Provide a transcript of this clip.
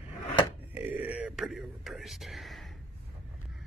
Yeah, pretty overpriced.